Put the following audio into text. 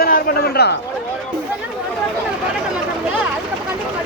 ஆர்ப்பாட்டம் பண்றோம்.